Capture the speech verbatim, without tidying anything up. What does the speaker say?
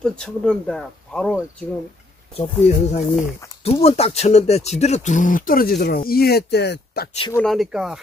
번 쳐보는데 바로 지금 조비 현상이 두 번 딱 쳤는데 지대로 두루 떨어지더라고. 이 회 때 딱 치고 나니까.